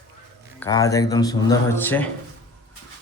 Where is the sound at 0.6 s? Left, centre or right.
Centre.